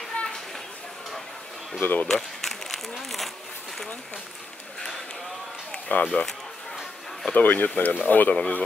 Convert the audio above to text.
Вот это вот, да? Это не оно. Это вон то. А, да. А того и нет, наверное. А вот она внизу.